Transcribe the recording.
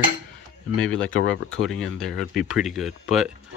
And maybe like a rubber coating in there would be pretty good. But